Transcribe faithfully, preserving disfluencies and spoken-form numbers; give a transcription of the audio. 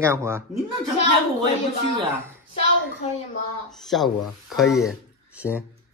干活？你能整开户我也不去啊。下午可以吗？下午可以，行。